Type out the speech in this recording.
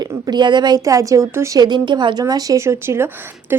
প্রিয়াদের বাড়িতে। আর যেহেতু সেদিনকে ভাদ্র মাস শেষ হচ্ছিলো, তো।